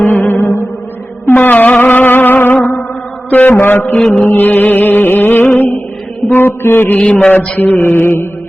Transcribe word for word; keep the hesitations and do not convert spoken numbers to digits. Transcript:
মা, তোমাকে নিয়ে বুকেরই মাঝে।